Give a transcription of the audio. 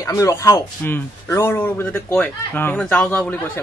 আমি ৰখাও, ৰ ৰ ৰ বুলি যাতে কয়, সেইকাৰণে যাওঁ যাওঁ বুলি কৈছে।